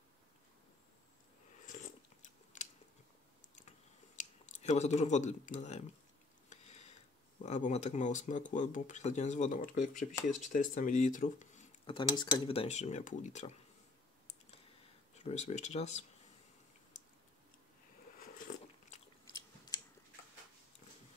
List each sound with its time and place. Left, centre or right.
4.2 s speech: left
6.5 s sniff: left
7.4 s speech: left
15.1 s speech: left
18.9 s chewing: left